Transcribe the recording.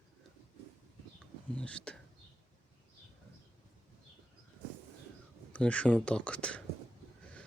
Бачите. Так що отак от.